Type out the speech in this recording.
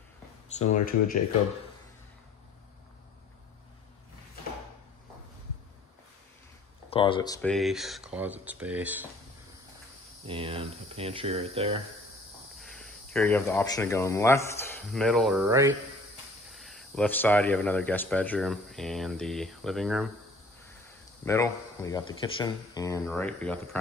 Similar to a Jacob. Closet space, closet space, and a pantry right there. Here you have the option of going left, middle, or right. Left side, you have another guest bedroom and the living room. Middle, we got the kitchen, and right, we got the primary.